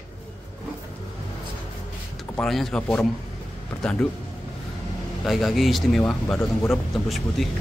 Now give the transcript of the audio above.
Kepalanya juga porem bertanduk, kaki-kaki istimewa, batok tengkurap, tembus putih,